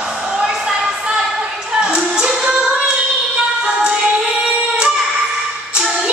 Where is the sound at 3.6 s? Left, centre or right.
Right.